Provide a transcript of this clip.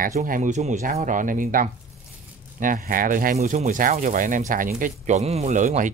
Hạ xuống 20 xuống 16 rồi anh em yên tâm nha, hạ từ 20 xuống 16. Do vậy anh em xài những cái chuẩn lưỡi ngoài.